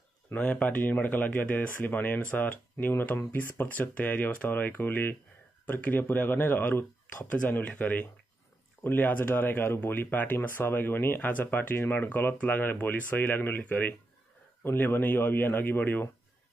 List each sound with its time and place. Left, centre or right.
0.3 s speech: centre